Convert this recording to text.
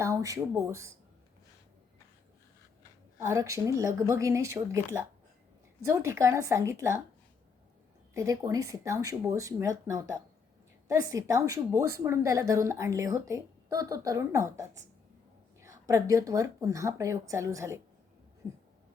सीतांशू बोस. आरक्षीने लगबगीने शोध घेतला. जो ठिकाणा सांगितला तेथे कोणी सीतांशू बोस मिळत नव्हता. तर सीतांशू बोस म्हणून त्याला धरून आणले होते तो तो तरुण नव्हताच. प्रद्योतवर पुन्हा प्रयोग चालू झाले.